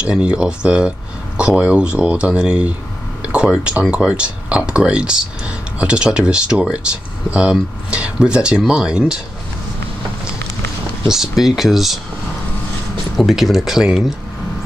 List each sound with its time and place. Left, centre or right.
0.0 s speech: centre
11.1 s speech: centre
13.1 s speech: centre